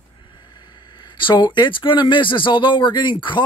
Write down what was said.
So it's going to miss us, although we're getting caught.